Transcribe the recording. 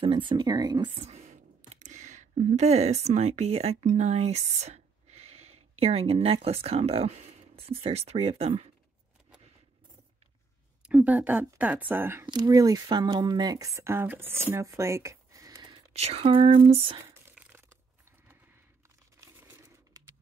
Them in some earrings. This might be a nice earring and necklace combo since there's three of them. But that's a really fun little mix of snowflake charms.